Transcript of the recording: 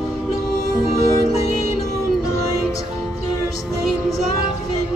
Nor hardly no night. There's things I've been.